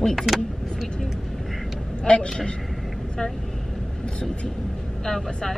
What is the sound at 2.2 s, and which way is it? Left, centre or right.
Speech, left.